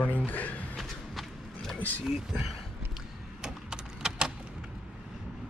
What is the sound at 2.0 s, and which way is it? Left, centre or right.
Speech, centre.